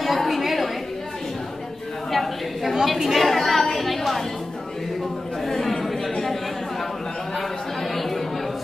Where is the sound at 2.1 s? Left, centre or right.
Centre.